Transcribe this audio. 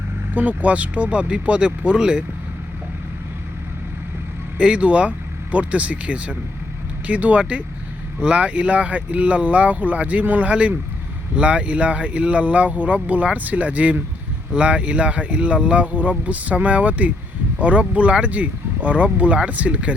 কোনো কষ্ট বা বিপদে পড়লে এই দোয়া পড়তে শিখিয়েছেন। কি দোয়াটি? লা ইলাহা ইল্লাল্লাহুল আজিমুল হালিম, লা ইলাহা ইল্লাল্লাহু রব্বুল আরশিল আজিম, লা ইলাহা ইল্লাল্লাহু রব্বুস সামাওয়াতি ও রব্বুল আরজি ও রব্বুল আরশিল।